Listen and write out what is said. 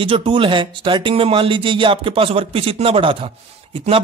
ये जो टूल है स्टार्टिंग में मान लीजिए ये आपके पास वर्कपीस इतना बड़ा था, इतना।